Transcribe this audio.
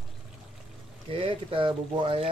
Okey, kita bubuh air.